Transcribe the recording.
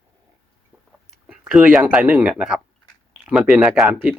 คืออย่างไตนึ่งเนี่ยนะครับ มันเป็นอาการที่